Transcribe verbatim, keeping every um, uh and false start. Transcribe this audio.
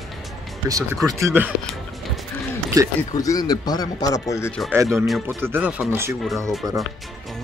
Πίσω από την κουρτίνα. Και η κουρτίνα είναι πάρα μα πάρα πολύ τέτοιο έντονη, οπότε δεν θα φανώ σίγουρα εδώ πέρα.